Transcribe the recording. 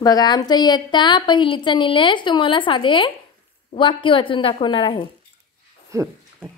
बघा, आमचा इयत्ता पहिलीचा निलेश तुम्हाला साधे वाक्य वाचून दाखवणार आहे.